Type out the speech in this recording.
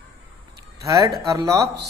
Third earl of